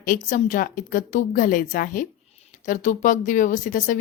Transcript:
1 चमचा इतकं तूप घालायचं आहे. तर तूप अगदी व्यवस्थित असं.